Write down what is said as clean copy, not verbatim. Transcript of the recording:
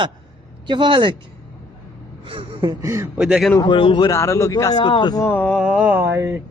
كيف حالك؟ ওই দেখেন উপরে উপরে আরো লোক কাজ করতেছে।